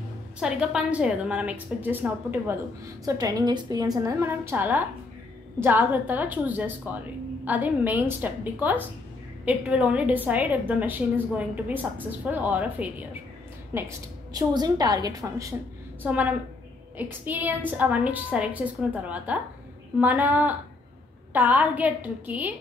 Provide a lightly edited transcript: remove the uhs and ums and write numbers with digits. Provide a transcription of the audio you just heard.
సరిగ్గా పనిచేయదు, మనం ఎక్స్పెక్ట్ చేసిన అవుట్పుట్ ఇవ్వదు. So training experience అనేది మనం చాలా జాగ్రత్తగా చూస్ చేసుకోవాలి. అది main step, because it will only decide if the machine is going to be successful or a failure. Next, choosing target function. So మనం ఎక్స్పీరియన్స్ అవన్నీ సెలెక్ట్ చేసుకున్న తర్వాత మన టార్గెట్కి.